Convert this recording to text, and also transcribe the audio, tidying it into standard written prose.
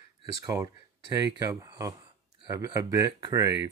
It's called Take a Bit Crave.